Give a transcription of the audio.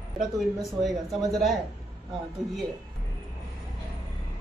बेटा तू इनमें सोएगा, समझ रहा है? हाँ तो ये।